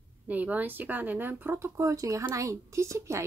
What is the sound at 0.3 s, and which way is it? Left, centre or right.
Speech, right.